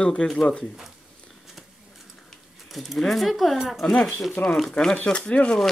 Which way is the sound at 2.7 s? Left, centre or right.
Centre.